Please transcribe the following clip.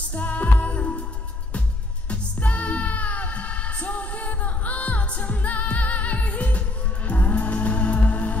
Stop, stop, don't give up tonight.